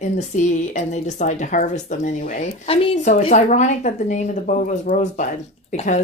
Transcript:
in the sea, and they decide to harvest them anyway. I mean, so it's ironic that the name of the boat was Rosebud, because.